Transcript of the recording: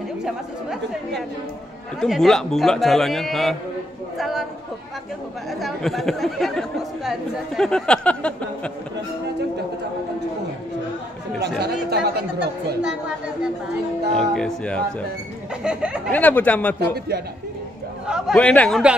Ini udah masuk Sukoharjo ini aku. Itu bulak-bulak jalannya. Ha. Calon wakil bupati, calon bupati tadi kan Bapak Sukoharjo. Sudah kecamatan Sukoharjo. Seberang sana kecamatan Grogol. Oke, siap, siap. Ini Bu Camat, Bu. Bu Endang, undang.